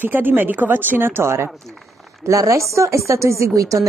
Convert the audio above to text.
Di medico vaccinatore. L'arresto è stato eseguito.